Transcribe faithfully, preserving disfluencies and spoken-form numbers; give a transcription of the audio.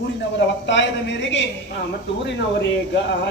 ಊರಿನವರ ಒತ್ತಾಯದ ಮೇರೆಗೆ. ಆ, ಮತ್ತು ಊರಿನವರೇ ಗ-.